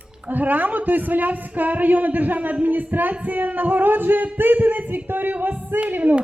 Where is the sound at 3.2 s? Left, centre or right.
Right.